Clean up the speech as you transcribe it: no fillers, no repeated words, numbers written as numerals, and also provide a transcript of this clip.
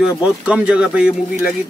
जो है बहुत कम जगह पे ये मूवी लगी।